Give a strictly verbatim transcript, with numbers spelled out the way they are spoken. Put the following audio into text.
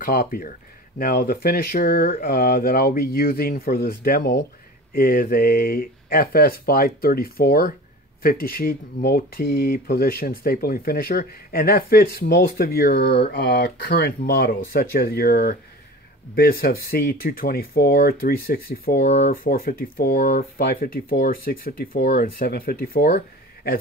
Copier. Now the finisher uh, that I'll be using for this demo is a F S five thirty-four fifty sheet multi-position stapling finisher, and that fits most of your uh, current models, such as your bizhub C two twenty-four, three sixty-four, four fifty-four, five fifty-four, six fifty-four, and seven fifty-four, as